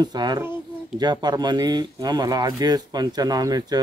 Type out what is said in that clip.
नुसार ज्याप्रमाणे आम्हाला आदेश पंचनाम्याच्या.